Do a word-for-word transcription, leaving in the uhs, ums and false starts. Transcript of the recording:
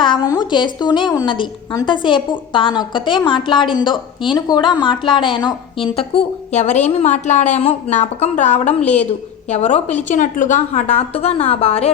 రావమూ చేస్తూనే వున్నది. అంతసేపూ తనొక్కతే మాట్లాడిందో, నేను కూడా మాట్లాడానో, ఇంతకూ ఎవరేమి మాట్లాడామో జ్ఞాపకం రావడం లేదు. ఎవరో పిలిచినట్లుగా హఠాత్తుగా నా భార్య.